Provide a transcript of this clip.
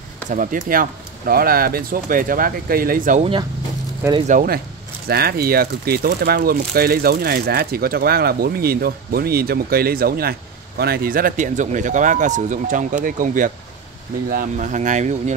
Sản phẩm tiếp theo đó là bên shop về cho bác cái cây lấy dấu nhá. Cây lấy dấu này giá thì cực kỳ tốt cho bác luôn. Một cây lấy dấu như này giá chỉ có cho các bác là 40.000 thôi, 40.000 cho một cây lấy dấu như này. Con này thì rất là tiện dụng để cho các bác sử dụng trong các cái công việc mình làm hàng ngày, ví dụ như.